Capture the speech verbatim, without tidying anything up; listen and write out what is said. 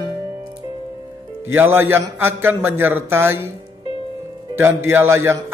Dialah yang akan menyertai, dan dialah yang